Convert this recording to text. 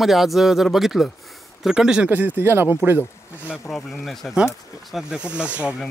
मध्ये आज जर बघितलं तर कंडिशन कशी दिसते, या ना आपण पुढे जाऊ. कुठला प्रॉब्लेम नाही सध्या, सध्या कुठलाच प्रॉब्लेम.